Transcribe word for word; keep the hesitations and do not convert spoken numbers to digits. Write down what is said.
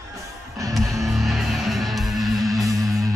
(no speech)